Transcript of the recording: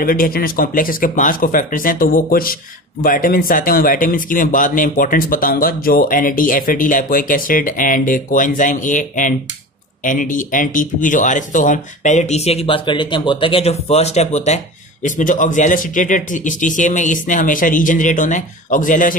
Dehydrogenase complex, इसके 5 cofactors हैं, तो वो कुछ विटामिन्स आते हैं, उन विटामिन्स की मैं बाद में इंपॉर्टेंस बताऊंगा, जो NAD, FAD, lipoic acid and coenzyme A and NAD and TPP जो आ रहे थे। तो हम पहले TCA की बात कर लेते हैं। होता क्या, जो फर्स्ट स्टेप होता है इसमें जो ऑक्सैलोएसिटेट इस TCA में इसने हमेशा रीजनरेट होना है। ऑक्सैलो।